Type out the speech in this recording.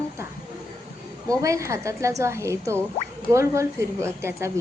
नव्हता. मोबाईल हातातला जो आहे तो गोल गोल फिरवत त्याचा.